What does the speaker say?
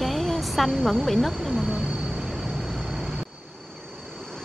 Trái xanh vẫn bị nứt nha mọi người.